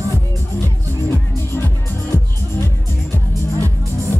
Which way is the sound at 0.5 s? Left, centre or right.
Left.